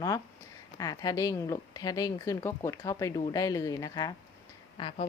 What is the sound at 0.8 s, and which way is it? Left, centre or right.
Speech, centre.